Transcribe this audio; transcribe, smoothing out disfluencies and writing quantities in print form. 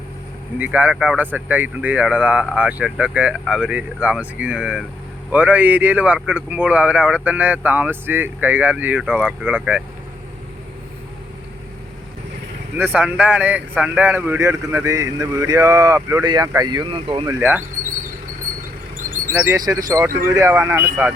ഹിന്ദിക്കാരൊക്കെ അവിടെ സെറ്റായിട്ടുണ്ട്. അവിടെ ആ ഷെഡൊക്കെ അവർ താമസിക്കുന്ന. ഓരോ ഏരിയയിൽ വർക്ക് എടുക്കുമ്പോൾ അവരവിടെ തന്നെ താമസിച്ച് കൈകാര്യം ചെയ്യും കേട്ടോ വർക്കുകളൊക്കെ. ഇന്ന് സൺഡേ ആണ് വീഡിയോ എടുക്കുന്നത്. ഇന്ന് വീഡിയോ അപ്ലോഡ് ചെയ്യാൻ കഴിയുമെന്നും തോന്നുന്നില്ല. ഇന്ന് അത്യാവശ്യം ഒരു ഷോർട്ട് വീഡിയോ ആവാനാണ് സാധ്യത.